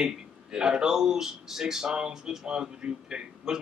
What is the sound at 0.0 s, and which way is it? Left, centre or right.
Speech, centre.